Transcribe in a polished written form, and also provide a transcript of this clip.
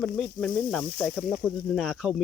มันไม่หนำใจครับ นักโฆษณาเข้า